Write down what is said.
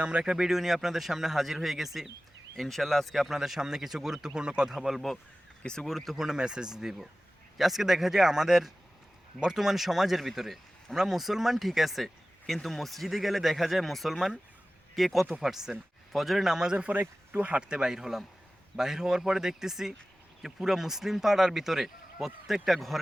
আমরা একটা ভিডিও নিয়ে আপনাদের সামনে হাজির হয়ে গেছি। ইনশাল্লাহ আজকে আপনাদের সামনে কিছু গুরুত্বপূর্ণ কথা বলবো, কিছু গুরুত্বপূর্ণ মেসেজ দিব। আজকে দেখা যায় আমাদের বর্তমান সমাজের ভিতরে আমরা মুসলমান ঠিক আছে, কিন্তু মসজিদে গেলে দেখা যায় মুসলমান কে কত পার্সেন্ট। ফজরের নামাজের পরে একটু হাঁটতে বাইর হলাম, বাইর হওয়ার পরে দেখতেছি যে পুরো মুসলিম পাড়ার ভিতরে প্রত্যেকটা ঘরে।